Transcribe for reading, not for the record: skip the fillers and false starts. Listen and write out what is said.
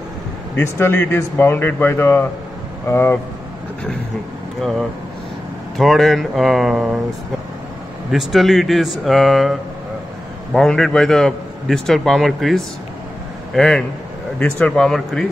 Distally it is bounded by the third and distally it is bounded by the distal palmar crease and distal palmar crease.